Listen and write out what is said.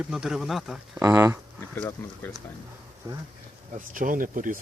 Деревина, так? Ага. Непридатна до використання. Так. А з чого не порізали?